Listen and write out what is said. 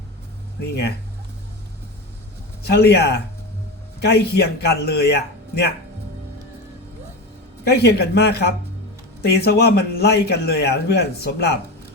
นี่ไง เฉลี่ย ใกล้เคียงกันเลยอะเนี่ย ใกล้เคียงกันมากครับ ตีซะว่ามันไล่กันเลยอะเพื่อนๆสำหรับ